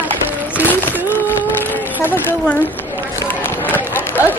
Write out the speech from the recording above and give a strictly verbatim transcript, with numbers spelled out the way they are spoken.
See you soon. Have a good one. Okay.